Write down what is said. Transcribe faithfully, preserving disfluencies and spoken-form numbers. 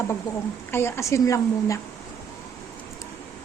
Bagoong. Kaya asin lang muna.